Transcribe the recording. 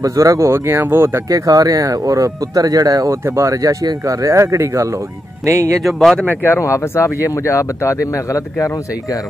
बुजुर्ग हो गए हैं, वो धक्के खा रहे हैं और ਪੁੱਤਰ ਜਿਹੜਾ ਹੈ, ਉਹ ਉੱਥੇ ਬਾਹਰ ਅਯਾਸ਼ੀਆਂ कर रहे हैं। ਕਿਹੜੀ ਗੱਲ होगी? नहीं, ये जो बात मैं कह रहा हूँ हाफिज साहब, ये मुझे आप बता दें, मैं गलत कह रहा हूँ, सही कह रहा हूँ?